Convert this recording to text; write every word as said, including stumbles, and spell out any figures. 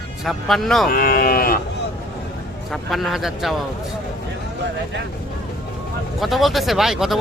ছাপ্পান্ন, ছাপ্পান্ন হাজার চাওয়া হচ্ছে। কত বলতেছে ভাই? কত?